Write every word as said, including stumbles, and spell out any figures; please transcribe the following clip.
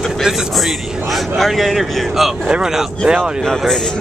This is Brady. I already got interviewed. Oh, everyone knows. They already know Brady.